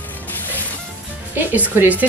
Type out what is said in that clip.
I iskoristit